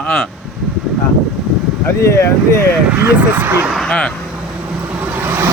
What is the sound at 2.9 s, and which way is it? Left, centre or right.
Speech, right.